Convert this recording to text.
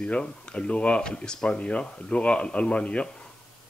اللغة الإسبانية، اللغة الألمانية.